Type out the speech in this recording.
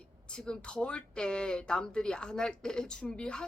지금 더울 때 남들이 안 할 때 준비하.